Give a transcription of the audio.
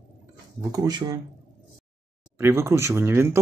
Выкручиваем. При выкручивании винтов.